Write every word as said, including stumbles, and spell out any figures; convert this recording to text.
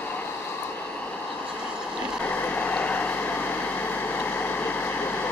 (no speech)